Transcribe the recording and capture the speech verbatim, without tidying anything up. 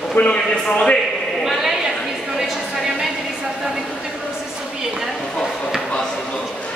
Quello che vi è stato detto. Ma lei ha chiesto necessariamente di saltare tutte con lo stesso piede?